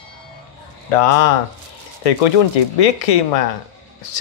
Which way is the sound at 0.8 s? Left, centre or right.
Left.